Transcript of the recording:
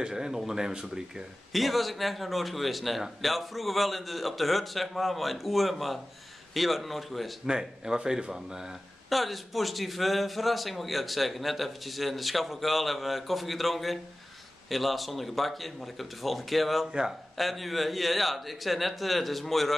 Hè, in de ondernemersfabriek. Hier was ik net nog nooit geweest, nee. Ja. Ja, vroeger wel op de hut, zeg maar, maar in Oer, maar hier was ik nog nooit geweest. Nee, en wat vind je ervan? Nou, het is een positieve verrassing, moet ik eerlijk zeggen. Net eventjes in het schaflokaal hebben we koffie gedronken. Helaas zonder gebakje, maar ik heb de volgende keer wel. Ja. En nu hier, ja, ik zei net, het is een mooie ruimte.